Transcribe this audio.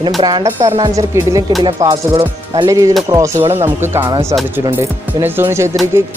പിന്നെ ബ്രാൻഡൻ ഫെർണാണ്ടസിന് കിടിലം കിടിലം പാസുകളും നല്ല രീതിയിലുള്ള ക്രോസുകളും നമുക്ക് കാണാൻ സാധിച്ചിട്ടുണ്ട്. പിന്നെ സുനിൽ ഛേത്രിക്ക്